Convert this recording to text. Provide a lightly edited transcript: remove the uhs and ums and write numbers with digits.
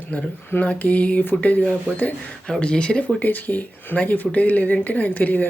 నాకు ఈ ఫుటేజ్ కాకపోతే ఆవిడ చేసేదే ఫుటేజ్కి, నాకు ఈ ఫుటేజ్ లేదంటే నాకు తెలియదు.